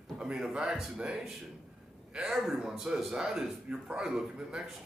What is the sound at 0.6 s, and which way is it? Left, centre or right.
Speech, centre.